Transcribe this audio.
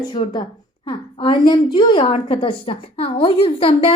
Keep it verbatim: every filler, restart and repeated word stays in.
Şurada. Ha, annem diyor ya arkadaşlar. Ha, o yüzden ben